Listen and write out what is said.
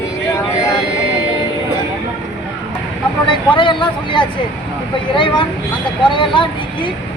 நம்மளுடைய குறையெல்லாம் சொல்லியாச்சு. இப்போ இறைவன் அந்த குறையெல்லாம் நீக்கி.